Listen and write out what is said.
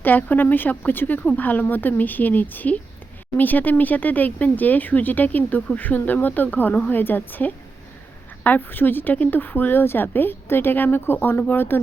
তো এখন আমি সব কিছুকে খুব ভালো মতো মিশিয়ে নিচ্ছি। মিশাতে মিশাতে দেখবেন যে সুজিটা কিন্তু খুব সুন্দর মতো ঘন হয়ে যাচ্ছে আর সুজিটা কিন্তু ফুলেও যাবে। তো এটাকে আমি খুব অনবরত।